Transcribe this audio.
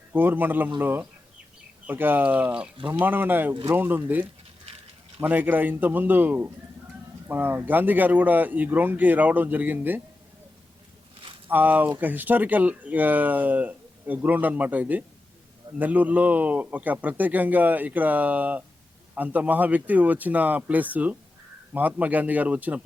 కోవూరు మండలంలో ఒక బ్రహ్మాండమైన గ్రౌండ్ ఉంది. మన ఇక్కడ ఇంతకుముందు మన గాంధీ గారు కూడా ఈ గ్రౌండ్కి రావడం జరిగింది. ఆ ఒక హిస్టారికల్ గ్రౌండ్ అన్నమాట ఇది. నెల్లూరులో ఒక ప్రత్యేకంగా ఇక్కడ అంత మహా వ్యక్తి వచ్చిన ప్లేస్, మహాత్మా గాంధీ గారు వచ్చిన.